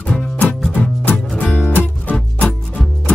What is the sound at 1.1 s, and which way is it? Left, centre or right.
Music, left.